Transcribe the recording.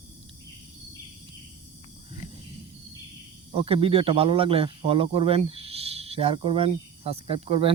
ওকে, ভিডিওটা ভালো লাগলে ফলো করবেন, শেয়ার করবেন, সাবস্ক্রাইব করবেন।